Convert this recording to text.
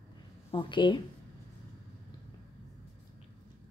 Okay.